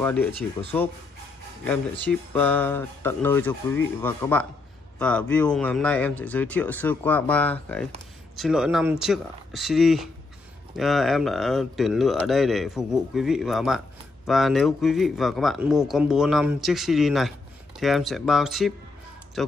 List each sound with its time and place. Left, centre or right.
0.0 s speech: centre